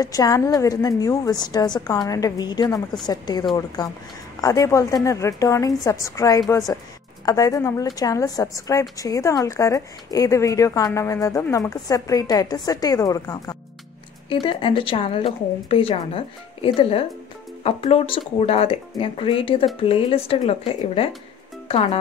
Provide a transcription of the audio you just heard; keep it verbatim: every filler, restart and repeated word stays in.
ചാനലിൽ വരുന്ന new visitors കാണേണ്ട വീഡിയോ നമുക്ക് സെറ്റ് ചെയ്ത് കൊടുക്കാം. അതേപോലെ തന്നെ റിട്ടേണിങ് സബ്സ്ക്രൈബേഴ്സ്, അതായത് നമ്മൾ ചാനൽ സബ്സ്ക്രൈബ് ചെയ്ത ആൾക്കാർ ഏത് വീഡിയോ കാണണമെന്നതും നമുക്ക് സെപ്പറേറ്റ് ആയിട്ട് സെറ്റ് ചെയ്ത് കൊടുക്കാം. ഇത് എന്റെ ചാനലിന്റെ ഹോം പേജാണ്. ഇതിൽ അപ്ലോഡ്സ് കൂടാതെ ഞാൻ ക്രിയേറ്റ് ചെയ്ത പ്ലേലിസ്റ്റുകളൊക്കെ ഇവിടെ കാണാം.